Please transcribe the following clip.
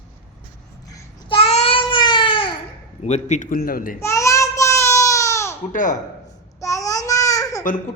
वर पीठ कोणी लावलंय? कुठं? पण कुठं?